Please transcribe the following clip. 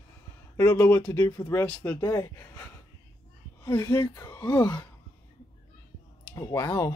I don't know what to do for the rest of the day. I think, oh, wow.